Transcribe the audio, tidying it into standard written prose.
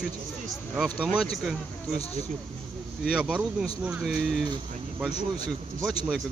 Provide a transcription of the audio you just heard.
Автоматика, то есть и оборудование сложное, и большое, все. Два человека.